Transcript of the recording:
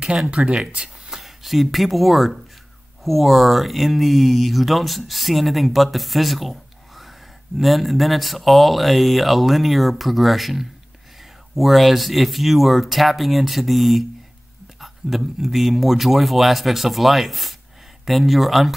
Can predict. See, people who don't see anything but the physical, then it's all a linear progression. Whereas if you are tapping into the more joyful aspects of life, then your